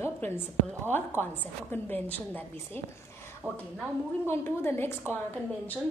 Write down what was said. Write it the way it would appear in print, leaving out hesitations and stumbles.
Principle or concept or convention that we say. Okay, now moving on to the next convention.